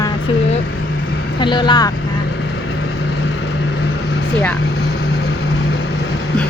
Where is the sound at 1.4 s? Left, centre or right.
Centre.